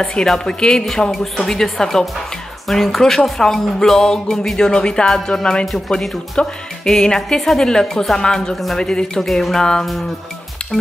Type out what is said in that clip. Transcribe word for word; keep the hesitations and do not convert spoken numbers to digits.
Sera, poiché diciamo questo video è stato un incrocio fra un vlog, un video novità, aggiornamenti, un po' di tutto, e in attesa del cosa mangio, che mi avete detto che è una, un